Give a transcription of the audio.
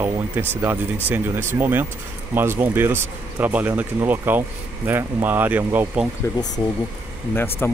A intensidade de incêndio nesse momento, mas os bombeiros trabalhando aqui no local, né, uma área, um galpão que pegou fogo nesta